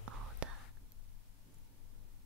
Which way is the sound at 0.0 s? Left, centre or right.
Right.